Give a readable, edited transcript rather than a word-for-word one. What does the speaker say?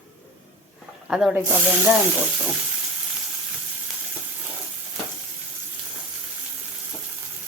அதோட இப்போ வெங்காயம் போட்டுருவோம்.